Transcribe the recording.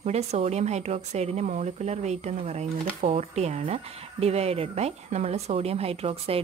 ഇവിടെ sodium ഹൈഡ്രോക്സൈഡിൻ്റെ molecular weight എന്ന് പറയുന്നത് 40 ആണ്. ഡിവൈഡഡ് ബൈ നമ്മൾ സോഡിയം ഹൈഡ്രോക്സൈഡ്.